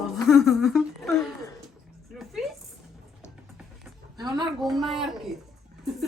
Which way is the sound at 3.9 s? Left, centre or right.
Centre.